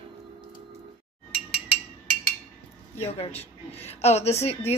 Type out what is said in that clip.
Yogurt. Oh, these